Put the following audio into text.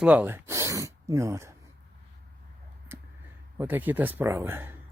Слали. Ну, от. Отакі то справи.